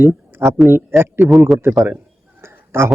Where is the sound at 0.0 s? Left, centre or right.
Right.